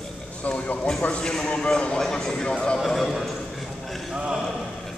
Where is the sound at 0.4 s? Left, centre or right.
Left.